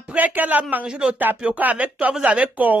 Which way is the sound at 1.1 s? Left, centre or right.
Right.